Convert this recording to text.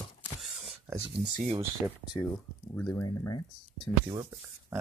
As you can see, it was shipped to Really Random Rants, Timothy Wilbik.